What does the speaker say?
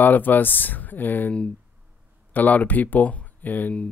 Lot of us and a lot of people and.